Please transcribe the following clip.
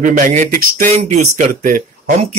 Magnetic strength use करते हैं। हम।